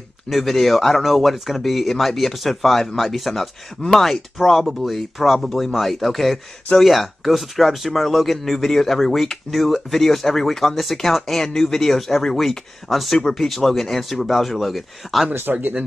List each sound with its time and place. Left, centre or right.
0.3 s speech: centre
15.5 s speech: right